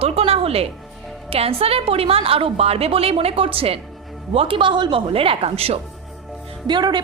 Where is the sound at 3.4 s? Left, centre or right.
Right.